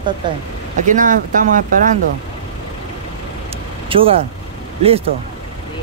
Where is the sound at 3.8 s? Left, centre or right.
Centre.